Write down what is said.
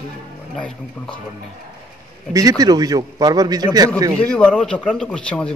না, এরকম কোনো খবর নেই। বিজেপির অভিযোগ বারবার, বিজেপি বারবার চক্রান্ত করছে আমাদের।